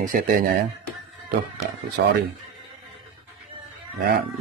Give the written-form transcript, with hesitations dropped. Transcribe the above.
CT-nya ya. Tuh, sorry. Ya.